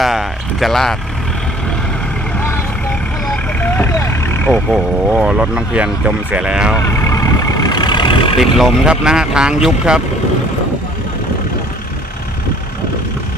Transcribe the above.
จะลาก โอ้โห รถน้องเพียรจมเสียแล้ว ติดลมครับนะฮะทางยุบครับ